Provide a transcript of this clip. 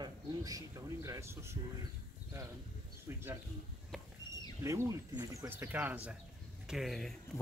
Un'uscita, un ingresso sui giardini. Le ultime di queste case che